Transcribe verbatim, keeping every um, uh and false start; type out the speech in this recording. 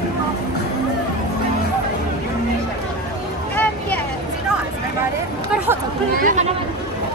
Um, yeah, is it nice? Have you tried it? Got a hot dog in there.